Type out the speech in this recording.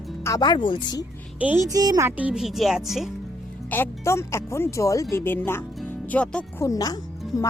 আবার বলছি, এই যে মাটি ভিজে আছে, একদম এখন জল দেবেন না যতক্ষণ না।